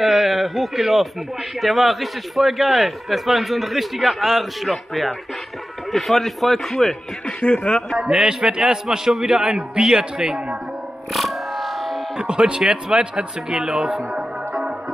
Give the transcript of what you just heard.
Hochgelaufen. Der war richtig voll geil. Das war so ein richtiger Arschlochberg. Den fand ich voll cool. Ne, ich werde erstmal schon wieder ein Bier trinken. Und jetzt weiter zu gehen laufen.